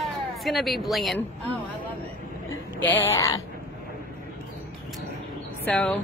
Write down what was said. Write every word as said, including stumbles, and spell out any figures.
It's gonna be blinging. Oh, I love it. Yeah. So.